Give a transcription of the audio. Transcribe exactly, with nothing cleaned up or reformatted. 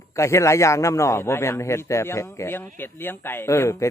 ก็เฮ็ดหลายอย่างนำเนาะบ่แม่นเฮ็ดแต่ เลี้ยง แพะแกะ เลี้ยงเป็ดเลี้ยงไก่ เออเป็ด.